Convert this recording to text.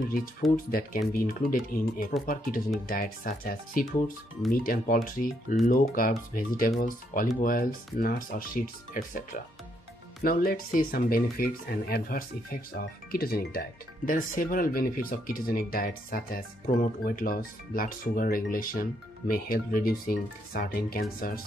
Rich foods that can be included in a proper ketogenic diet such as seafoods, meat and poultry, low carbs vegetables, olive oils, nuts or seeds, etc. Now let's see some benefits and adverse effects of ketogenic diet. There are several benefits of ketogenic diet such as promote weight loss, blood sugar regulation, may help reducing certain cancers.